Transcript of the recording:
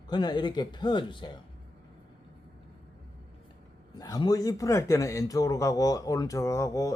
그냥 이렇게 펴주세요. 나무 잎을 할 때는 왼쪽으로 가고 오른쪽으로 가고.